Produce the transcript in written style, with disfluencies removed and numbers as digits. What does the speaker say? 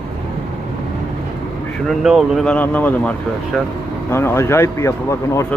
Şunun ne olduğunu ben anlamadım arkadaşlar. Yani acayip bir yapı. Bakın ortada.